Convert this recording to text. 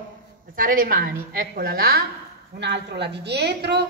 Alzare le mani, eccola là, un altro là di dietro.